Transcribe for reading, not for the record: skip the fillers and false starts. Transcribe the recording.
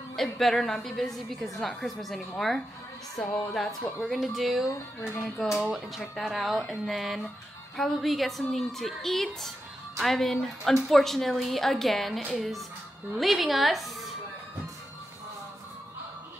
It better not be busy because it's not Christmas anymore. So that's what we're gonna do. We're gonna go and check that out and then probably get something to eat. Ivan, unfortunately, again, is leaving us.